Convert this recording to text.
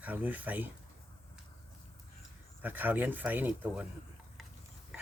ขาวลุยไฟ ปลาขาวเลี้ยนไฟนี่ตัว